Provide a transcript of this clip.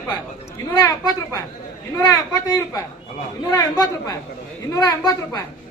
270 ರೂಪಾಯಿ, 275 ರೂಪಾಯಿ, 280 ರೂಪಾಯಿ, 280 ರೂಪಾಯಿ.